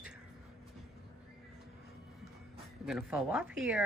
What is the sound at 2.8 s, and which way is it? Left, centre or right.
Speech, centre.